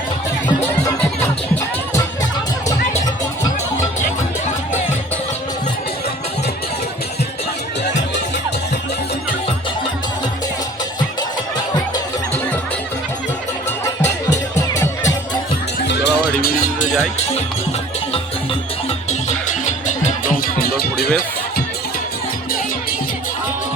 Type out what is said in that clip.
চলো আবার রিভিউ দিতে যাই। একদম সুন্দর পরিবেশ।